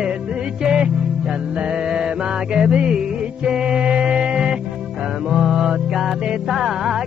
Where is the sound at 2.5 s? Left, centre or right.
Right.